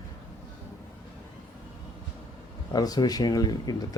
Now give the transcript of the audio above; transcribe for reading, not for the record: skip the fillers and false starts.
அரசு விஷயங்களில் இன்று.